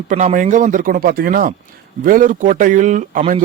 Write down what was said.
இப்போ நாம் எங்கே வந்திருக்கோம்னு பார்த்தீங்கன்னா, வேலூர் கோட்டையில் அமைந்துள்ள